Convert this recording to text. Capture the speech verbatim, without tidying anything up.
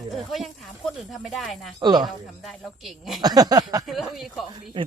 เออเขายังถามคนอื่นทำไม่ได้นะ เหรอ เราทำได้เราเก่งไง เรามีของดี